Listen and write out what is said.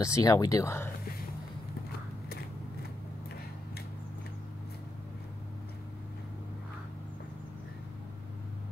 Let's see how we do.